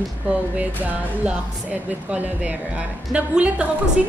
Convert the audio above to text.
Ko with Luxe and with Coloveira. Nagulat ako kasi.